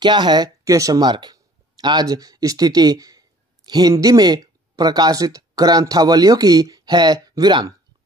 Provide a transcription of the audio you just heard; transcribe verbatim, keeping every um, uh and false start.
क्या है question mark. आज स्थिति हिंदी में प्रकाशित ग्रंथावलियों की है विराम।